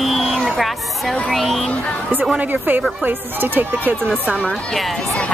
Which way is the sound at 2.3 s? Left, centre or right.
Right.